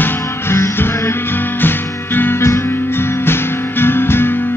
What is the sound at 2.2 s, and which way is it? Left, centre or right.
Music, left.